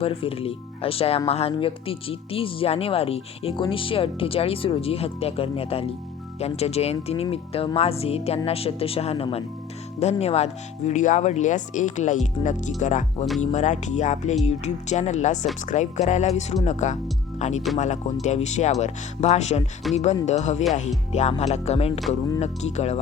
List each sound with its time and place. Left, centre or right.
0.0 s speech: left
19.9 s speech: centre
20.2 s speech: left